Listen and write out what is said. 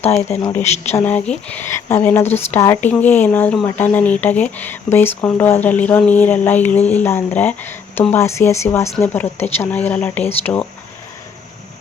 ಇದೆ ನೋಡಿ ಎಷ್ಟು ಚೆನ್ನಾಗಿ. ನಾವೇನಾದರೂ ಸ್ಟಾರ್ಟಿಂಗೇ ಏನಾದರೂ ಮಟನ್ನ ನೀಟಾಗಿ ಬೇಯಿಸ್ಕೊಂಡು ಅದರಲ್ಲಿರೋ ನೀರೆಲ್ಲ ಇಳಿಲಿಲ್ಲ ಅಂದರೆ ತುಂಬ ಹಸಿ ಹಸಿ ವಾಸನೆ ಬರುತ್ತೆ, ಚೆನ್ನಾಗಿರಲ್ಲ ಟೇಸ್ಟು.